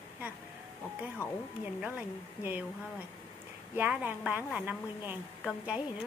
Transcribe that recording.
Ha. Một cái hũ nhìn rất là nhiều ha bạn. Giá đang bán là 50.000, cân cháy thì nó.